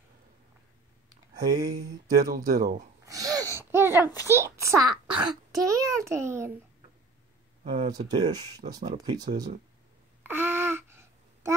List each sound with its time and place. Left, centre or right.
1.3 s speech: centre
2.1 s speech: right
3.1 s a sound: centre
4.2 s a child's voice: centre
7.6 s a child's voice: right
10.2 s a sound: centre